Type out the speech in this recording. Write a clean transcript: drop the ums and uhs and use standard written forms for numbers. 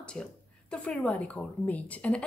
Until the free radical meet an